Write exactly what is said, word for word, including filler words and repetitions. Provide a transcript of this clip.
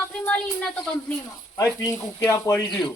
નોકરી મળી એમને તો કંપનીમાં. હવે પિંક ઉકેરા પડી ગયું.